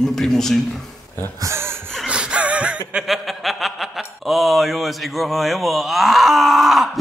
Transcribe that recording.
Mijn piemel zien. Ja. Oh jongens, ik word gewoon helemaal... Ah!